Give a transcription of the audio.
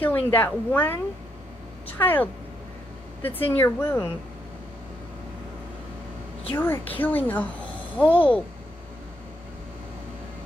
Killing that one child that's in your womb, you are killing a whole